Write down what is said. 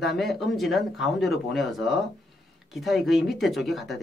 다음에 엄지는 가운데로 보내어서 기타의 거의 밑에 쪽에 갖다.